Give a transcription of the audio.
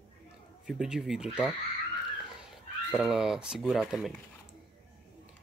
Fibra de vidro, tá? Para ela segurar também.